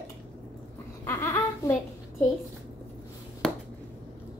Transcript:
Lick, taste.